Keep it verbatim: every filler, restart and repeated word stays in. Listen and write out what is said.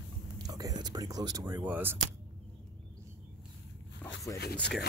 Okay, that's pretty close to where he was. Hopefully I didn't scare him.